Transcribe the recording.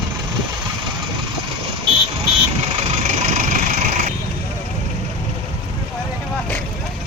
(no speech)